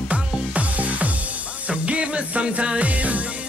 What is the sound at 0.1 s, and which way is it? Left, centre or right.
Music, right.